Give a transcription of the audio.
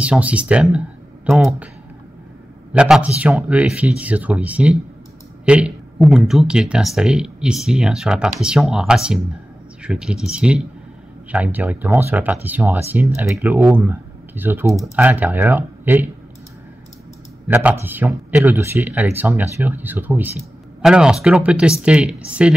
Système, donc la partition EFI qui se trouve ici et Ubuntu qui est installé ici, hein, sur la partition racine. Si je clique ici, j'arrive directement sur la partition racine avec le home qui se trouve à l'intérieur et la partition et le dossier Alexandre bien sûr qui se trouve ici. Alors, ce que l'on peut tester, c'est